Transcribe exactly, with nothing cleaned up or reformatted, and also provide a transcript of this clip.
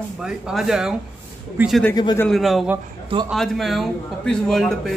भाई आज आया हूँ, पीछे देखे पता चल रहा होगा। तो आज मैं आया हूँ पपीज़ वर्ल्ड पे।